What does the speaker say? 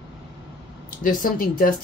There's something destined.